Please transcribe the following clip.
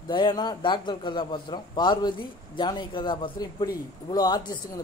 Diana doctor கதாபாத்திரம், பார்வதி ஜானகி கதாபாத்திரம், இப்படி இவ்வளோ ஆர்டிஸ்டுங்க.